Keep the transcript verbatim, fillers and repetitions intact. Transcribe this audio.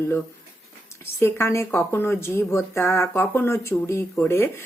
সেখানে কখনো জীব হত্যা, কখনো চুরি করে।